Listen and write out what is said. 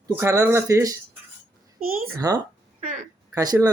तू खाणार ना फिश? हा, खाशील ना?